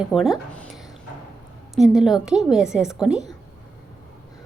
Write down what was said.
కూడా ఇందులోకి వేసేసుకొని.